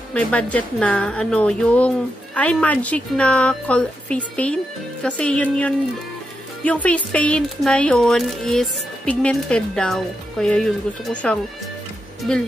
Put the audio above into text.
May budget na, ano, yung iMagic na face paint. Kasi yun, yung face paint na yun is pigmented daw. Kaya yun, gusto ko siyang bilhin.